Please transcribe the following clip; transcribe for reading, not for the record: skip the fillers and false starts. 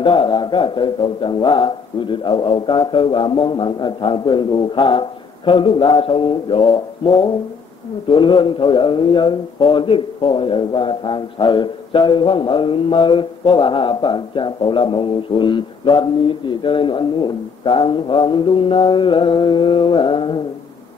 တရႃႇၵ ၸႂ်ၵဝ်ၸင်ႇဝႃႈ ဢိုတ်းဢိုတ်းဢဝ်ဢဝ်ၵႃႈၶႂ်ႈဝႃႈ မွင်းမၢင်ဢထၢင်ႇပိူၼ်ႈလူၶႃႈ ၶႂ်ႈလုၵ်ႉလႃႈသဝ်းပျေႃႇ မေႃတူၼ်ႁိူၼ်းထဝ်ႈယႂ်ႇယႂ်ႇ ၶေႃလိၵ်ႈၶေႃယႂ်ႇဝႃႈထၢင်ႇသႂ်ႇ ၸႂ်ႁွင်ႉမႂ်ႇမႂ်ႇ ပေႃးဝႃႈႁႃပၢၵ်ႇၸႃႉပဝ်ႇလမဝ်သုၼ်ႇ လွတ်ႈၼီႈတီႈတေလႆႈၼွၼ်းၼုၼ်ႉ ၵၢင်ႁွင်ႈလုင်းၼႂ်းလႄႈဝႃႈ။